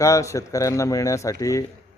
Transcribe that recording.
शेतकऱ्यांना मिळण्यासाठी.